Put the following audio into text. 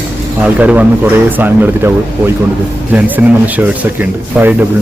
ആൾക്കാർ വന്ന് കുറേ സാധനങ്ങൾ എടുത്തിട്ട് പോയിക്കൊണ്ടിരിക്കും. ജെൻസിന് നല്ല ഷർട്ട്സ് ഒക്കെ ഉണ്ട്. 599.